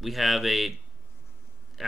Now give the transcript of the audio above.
We have a